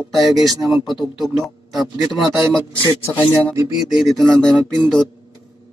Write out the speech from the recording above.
Tayo guys na magpatugtog, no. Tapos dito muna tayo mag-set sa kanyang DVD, dito lang tayo magpindot.